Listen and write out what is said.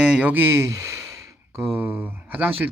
여기 그 화장실.